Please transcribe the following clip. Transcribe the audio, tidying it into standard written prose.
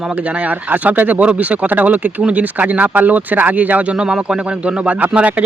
মামাকে জানাই। আর সবচাইতে বড় বিষয় কথাটা হলো কি, কোনো জিনিস কাজ না পারলেও সেটা আগিয়ে যাওয়ার জন্য মামাকে অনেক অনেক ধন্যবাদ। আপনারা একটা।